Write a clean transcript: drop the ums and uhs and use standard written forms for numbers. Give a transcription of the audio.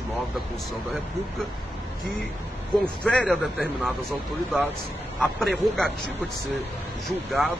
9 da Constituição da República, que confere a determinadas autoridades a prerrogativa de ser julgado.